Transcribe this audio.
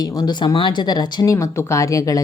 ಒಂದು ಸಮಾಜದ ರಚನೆ ಮತ್ತು ಕಾರ್ಯಗಳಲ್ಲಿ.